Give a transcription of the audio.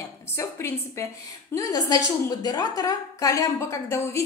Все, в принципе. Ну и назначил модератора. Колямба, когда увидел,